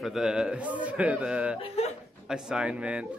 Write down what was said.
For the assignment.